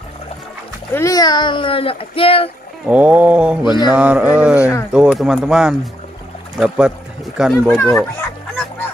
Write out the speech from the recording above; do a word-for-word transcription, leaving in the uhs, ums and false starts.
Ini yang anak kecil. Oh, benar, eh. Tuh teman-teman, dapat ikan bogo.